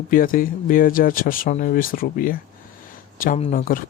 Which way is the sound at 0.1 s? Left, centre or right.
Left.